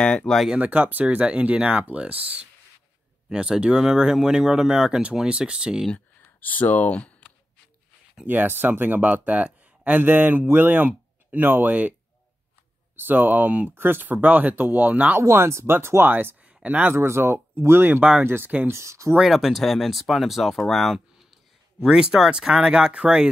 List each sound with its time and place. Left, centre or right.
0.0 s speech: centre
0.5 s speech: right
3.3 s speech: centre
5.9 s speech: left
8.3 s speech: right
12.9 s speech: right
13.7 s speech: right
15.1 s speech: right
16.9 s speech: right
19.2 s speech: centre
21.7 s speech: centre